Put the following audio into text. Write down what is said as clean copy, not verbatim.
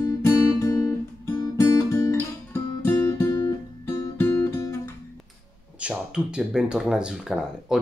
Ciao a tutti e bentornati sul canale.